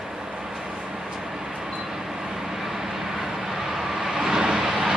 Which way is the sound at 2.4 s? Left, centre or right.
Centre.